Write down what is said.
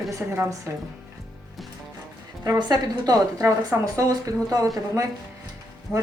50 грам сиру. Треба все підготовити. Треба так само соус підготовити, бо ми